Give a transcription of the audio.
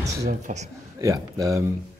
Zusammenfassen. Ja.